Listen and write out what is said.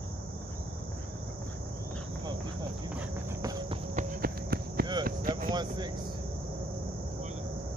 Keep up, keep up, keep up. Good. 716.